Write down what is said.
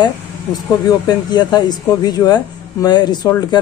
है उसको भी ओपन किया था, इसको भी जो है मैं रिसोल्ड कर।